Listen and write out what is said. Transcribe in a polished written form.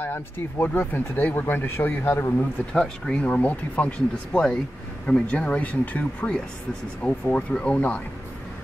Hi, I'm Steve Woodruff, and today we're going to show you how to remove the touchscreen or multifunction display from a Generation 2 Prius. This is 04 through 09.